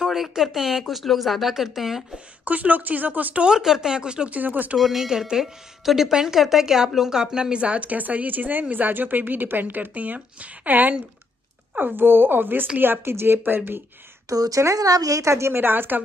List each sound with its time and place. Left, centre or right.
0.0 s speech: centre
2.1 s speech: right
3.4 s a woman's voice: centre
4.3 s speech: right
4.7 s a woman's voice: centre; by 13.6 s right
14.3 s speech: right
15.2 s speech: right
15.5 s speech: right